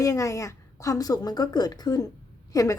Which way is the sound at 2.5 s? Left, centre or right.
Left.